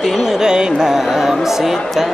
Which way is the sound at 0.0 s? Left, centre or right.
Centre.